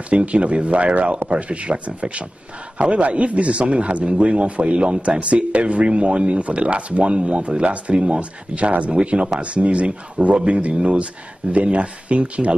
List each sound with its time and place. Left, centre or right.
0.1 s speech: right